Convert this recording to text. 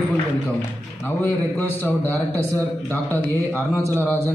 Welcome. Now I request our Director Sir, Dr. A. Arunachala Rajan.